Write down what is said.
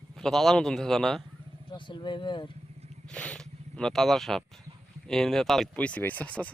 পুরো তাজার মতন দেখা না? রাসেল ভাইবার। না, তাজার সাপ। এনে তাজা পইছি ভাই।